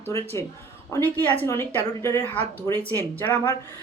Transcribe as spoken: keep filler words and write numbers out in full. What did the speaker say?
ধরেছেন, অনেকেই আছেন, অনেক ট্যারো রিডারের হাত ধরেছেন, যারা আমার।